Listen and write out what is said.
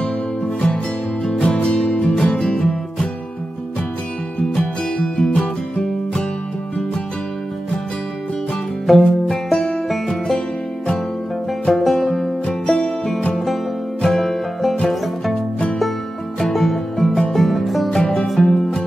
(no speech)